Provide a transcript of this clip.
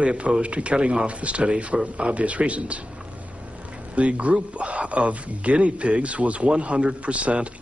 Opposed to cutting off the study for obvious reasons. The group of guinea pigs was 100%